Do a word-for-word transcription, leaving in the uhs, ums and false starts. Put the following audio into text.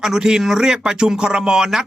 อนุทินเรียกประชุมครม.นัด